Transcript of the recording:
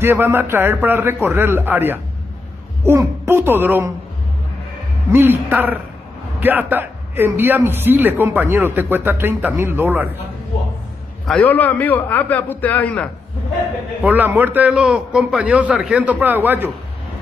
Van a traer para recorrer el área? Un puto dron militar que hasta envía misiles, compañeros, te cuesta 30.000 dólares. Adiós los amigos, ape aputeaina, por la muerte de los compañeros sargentos paraguayos.